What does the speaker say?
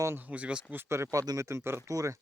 У зв'язку з перепадами температури.